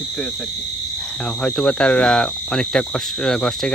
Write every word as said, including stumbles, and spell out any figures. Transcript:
হয়েছে আর কি। হয়তোবা তার অনেকটা কষ্ট কষ্টের।